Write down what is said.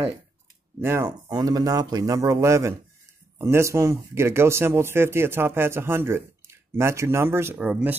Right. Now, on the Monopoly, number 11. On this one, you get a go symbol, it's 50, a top hat's 100. Match your numbers or a